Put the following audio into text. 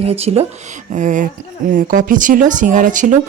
ছিল কফি ছিল, সিঙ্গারা ছিল।